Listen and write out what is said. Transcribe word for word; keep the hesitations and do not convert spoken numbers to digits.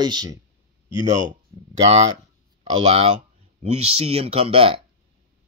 You know, God allow, we see him come back.